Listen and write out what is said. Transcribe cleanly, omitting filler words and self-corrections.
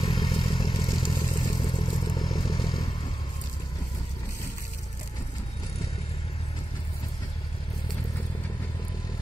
(no speech)